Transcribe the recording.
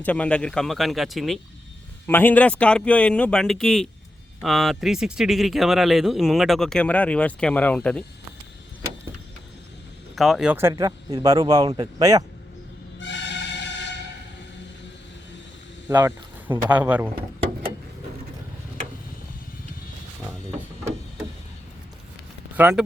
మన దగ్గరికి అమ్మకానికి వచ్చింది. మహీంద్రా స్కార్పియో ఎన్ బండికి 360 డిగ్రీ కెమెరా లేదు. ఈ ముంగట ఒక camera, reverse camera ఉంటుంది. ఒకసారి ఇట్రా, ఇది బరువు బాగుంటుంది భయ్యా. లవట్ బాగా బరువు ఉంటుంది. ఫ్రంట్.